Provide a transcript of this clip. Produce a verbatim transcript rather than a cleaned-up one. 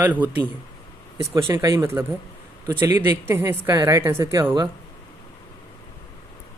होती हैं, इस क्वेश्चन का ही मतलब है। तो चलिए देखते हैं इसका राइट आंसर क्या होगा।